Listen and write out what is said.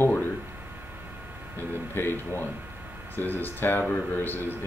Quarter, and then page 1. So this is Tabor versus